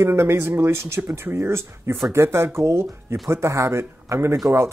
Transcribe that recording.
In an amazing relationship in 2 years, you forget that goal, you put the habit, I'm going to go out.